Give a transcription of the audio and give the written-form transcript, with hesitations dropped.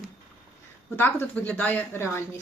Отак тут виглядає реальність.